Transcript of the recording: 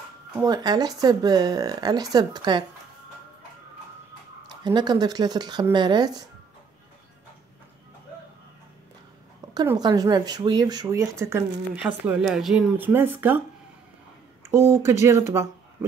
على حساب الدقيق. هنا كنضيف 3 الخمارات وكنبقى نجمع بشوية بشوية حتى كنحصلوا على عجين متماسكة وكتجي رطبه.